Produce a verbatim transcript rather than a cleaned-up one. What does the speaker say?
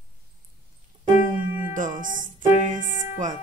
Un, dos, tres, cuatro.